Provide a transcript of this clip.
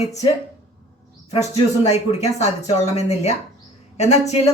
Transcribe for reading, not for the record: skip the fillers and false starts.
Fresh juice ഉണ്ടാക്കി കുടിക്കാൻ സാധിച്ചോളണമെന്നില്ല. എന്നാൽ ചില